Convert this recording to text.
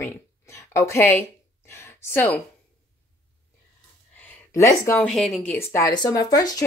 Okay, so let's go ahead and get started. So my first